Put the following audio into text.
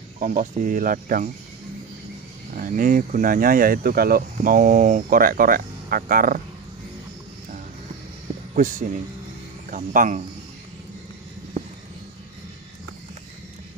Kompos di ladang. Nah, ini gunanya yaitu kalau mau korek-korek akar. Nah, bagus ini, gampang.